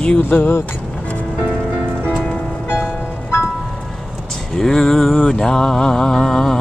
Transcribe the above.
You look tonight.